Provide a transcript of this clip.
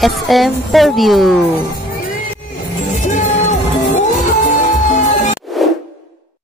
SM Fairview.